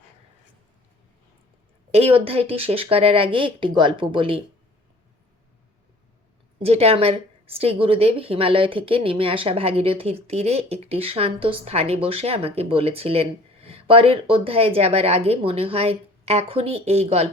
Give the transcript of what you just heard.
এই অধ্যায়টি শেষ করার আগে একটি গল্প বলি, যেটা আমার শ্রী গুরুদেব হিমালয় থেকে নেমে আসা ভাগীরথীর তীরে একটি শান্ত স্থানে বসে আমাকে বলেছিলেন। পরের অধ্যায়ে যাবার আগে মনে হয় এখনই এই গল্প।